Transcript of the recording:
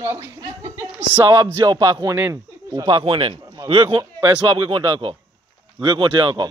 Sa w ap di a ou pa konnen, ou pa konnen. Èske w ap rekonte ankò? Rekonte ankò.